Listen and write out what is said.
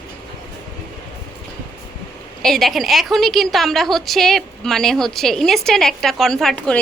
এই দেখেন, এখনই কিন্তু আমরা হচ্ছে মানে হচ্ছে ইনস্ট্যান্ট একটা কনভার্ট করে।